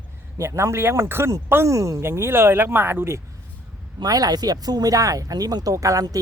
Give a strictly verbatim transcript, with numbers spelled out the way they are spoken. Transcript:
เนี่ยน้ำเลี้ยงมันขึ้นปึ้งอย่างนี้เลยแล้วมาดูดิ ไม้ไหลเสียบสู้ไม่ได้ อันนี้บางโตการันตี